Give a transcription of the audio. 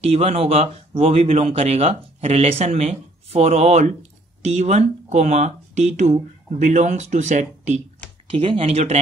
T1 होगा वो भी बिलोंग करेगा रिलेशन में for all T1, T2 belongs to set T, ठीक है। यानी जो